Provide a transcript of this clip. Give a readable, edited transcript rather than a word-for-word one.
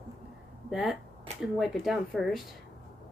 That, and wipe it down first.